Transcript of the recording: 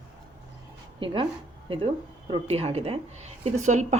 ಈಗ ಇದು ರೊಟ್ಟಿ ಆಗಿದೆ. ಇದು ಸ್ವಲ್ಪ.